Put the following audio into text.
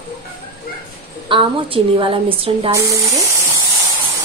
आम और चीनी वाला मिश्रण डाल लेंगे।